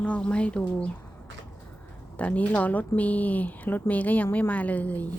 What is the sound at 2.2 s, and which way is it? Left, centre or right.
Speech, centre.